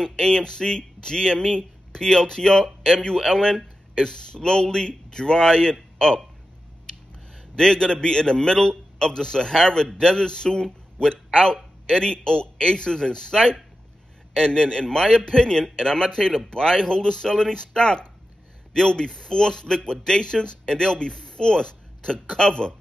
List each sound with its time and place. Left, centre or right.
0.0 s a man's voice: left
7.5 s a man's voice: left